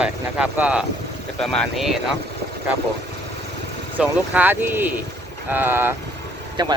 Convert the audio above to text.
นะครับ ก็เป็นประมาณนี้เนาะครับผม ส่งลูกค้าที่ จังหวัด